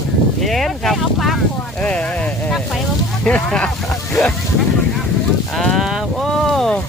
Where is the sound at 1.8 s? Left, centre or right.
Centre.